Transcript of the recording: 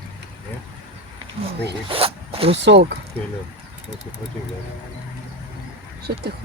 Ого, Русалка. ти глянь, не сопротивляється. Що ти?